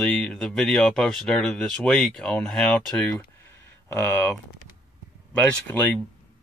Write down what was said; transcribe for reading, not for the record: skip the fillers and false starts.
The video I posted earlier this week on how to basically